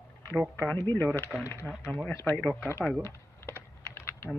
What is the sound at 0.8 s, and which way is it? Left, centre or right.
Speech, left.